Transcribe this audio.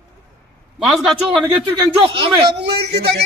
Мозгачеваны кетирген жокмун мен. Анда бул элди да.